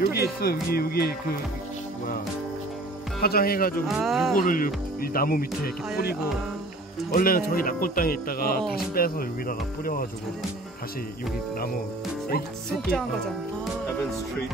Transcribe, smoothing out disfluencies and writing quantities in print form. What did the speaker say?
여기 있어. 여기 그 뭐야, 화장해가지고 유골을 이 나무 밑에 이렇게 뿌리고 원래는 저기 납골당에 있다가 다시 빼서 여기다가 뿌려가지고 다시 여기 나무 애기 새끼 거잖아. Evans Tree.